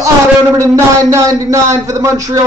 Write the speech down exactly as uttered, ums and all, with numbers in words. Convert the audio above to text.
Auto number to nine ninety-nine for the Montreal.